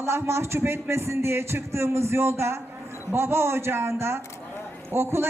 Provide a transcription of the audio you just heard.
Allah mahcup etmesin diye çıktığımız yolda baba ocağında okula.